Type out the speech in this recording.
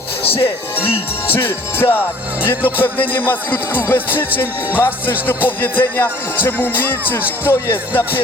Się liczy, tak. Jedno pewne, nie ma skutków bez przyczyn. Masz coś do powiedzenia, czemu milczysz? Kto jest na